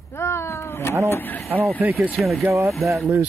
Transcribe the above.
I don't think it's going to go up that loose.